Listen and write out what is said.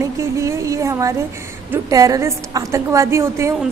के लिए ये हमारे जो टेररिस्ट आतंकवादी होते हैं उन।